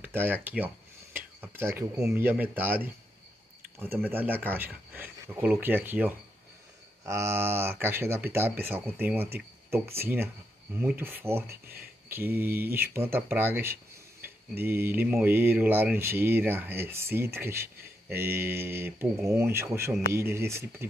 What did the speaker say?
Pitaia aqui, ó. A pitaia que eu comi a metade, outra metade da casca. Eu coloquei aqui, ó. A casca da pitaia, pessoal, contém uma antitoxina muito forte que espanta pragas de limoeiro, laranjeira, cítricas, pulgões, cochonilhas, esse tipo de